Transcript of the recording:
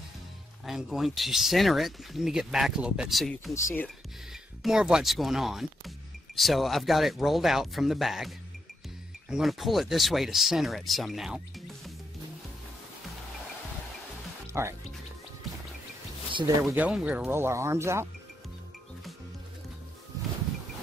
I am going to center it. Let me get back a little bit so you can see more of what's going on. So I've got it rolled out from the back. I'm going to pull it this way to center it some now. All right. So there we go, and we're going to roll our arms out.